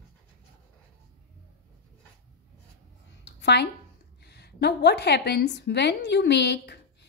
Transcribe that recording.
Fine. Now what happens when you make